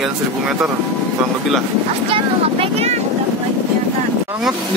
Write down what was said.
1000 meter kurang lebih lah. Banget.